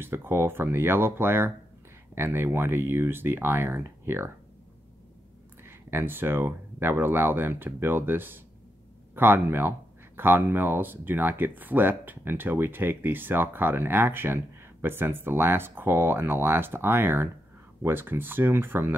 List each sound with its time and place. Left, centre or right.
0.0 s speech: right
5.6 s speech: right